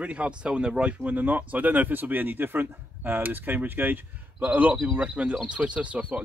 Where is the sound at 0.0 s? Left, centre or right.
Centre.